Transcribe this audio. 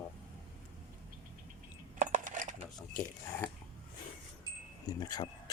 เราสังเกตนะฮะ นี่นะครับ